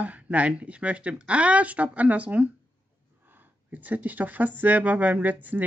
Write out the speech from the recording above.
Nein, ich möchte... Ah, stopp, andersrum. Jetzt hätte ich doch fast selber beim letzten